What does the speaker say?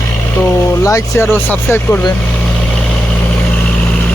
তো like, share ও subscribe করবেন।